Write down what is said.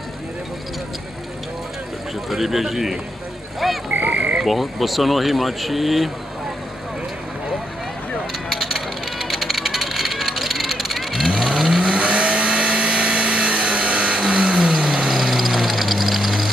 Takže tady běží Bosonohý mladší.